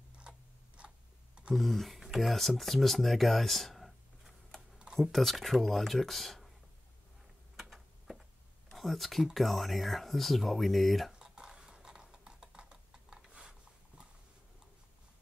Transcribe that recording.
Yeah, something's missing there, guys. Oop, that's ControlLogix. Let's keep going here. This is what we need.